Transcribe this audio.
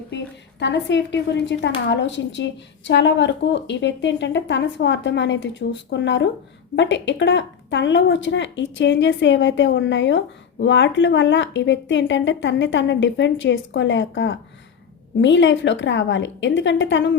తన సేఫ్టీ గురించి తను ఆలోచించి చాలా వరకు ఈ వ్యక్తి ఏంటంటే తన స్వార్థం అనేది చూసుకున్నారు. బట్ ఇక్కడ తనలో వచ్చిన ఈ చేంజెస్ ఏవైతే ఉన్నాయో వాటి వల్ల ఈ వ్యక్తి ఏంటంటే తన్ని తను డిఫెండ్ చేసుకోలేక మీ లైఫ్లోకి రావాలి. ఎందుకంటే తను